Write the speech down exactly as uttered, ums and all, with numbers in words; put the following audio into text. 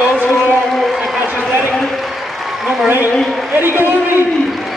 Goal scorer, Saint Patrick's Athletic, number eight, Eddie Gormley.